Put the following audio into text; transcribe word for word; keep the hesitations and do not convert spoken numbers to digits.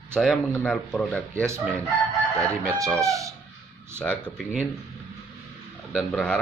Saya mengenal produk Yasmin dari medsos. Saya kepingin dan berharap.